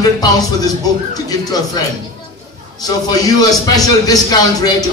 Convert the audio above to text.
£100 for this book to give to a friend. So for you, a special discount rate.